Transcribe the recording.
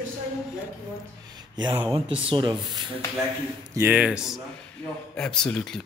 Yeah, I want this sort of... Yes, absolutely.